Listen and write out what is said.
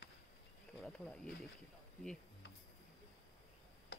थोड़ा थोड़ा ये देखिए, ये।